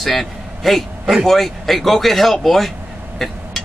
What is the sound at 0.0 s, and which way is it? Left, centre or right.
A man's voice, centre.